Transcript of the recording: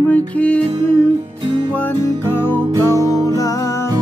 เมื่อคิดถึงวันเก่าเก่าแล้ว